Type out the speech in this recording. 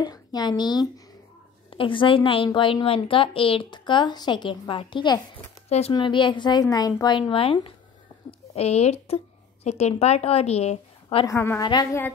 यानी एक्सरसाइज 9.1 का 8th का सेकेंड पार्ट, ठीक है। तो इसमें भी exercise 9.1 8th second part और ये, और हमारा क्या।